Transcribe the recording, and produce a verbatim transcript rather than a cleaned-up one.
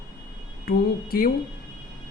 two Q.